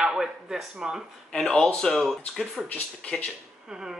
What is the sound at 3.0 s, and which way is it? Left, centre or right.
Speech, left.